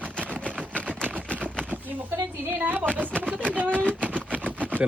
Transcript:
ఈ ముక్క నేను తినేనా? బొబ్బస్కాయ ముక్క తింటావా?